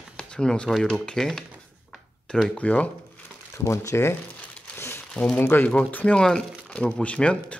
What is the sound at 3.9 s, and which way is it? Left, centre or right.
Speech, left.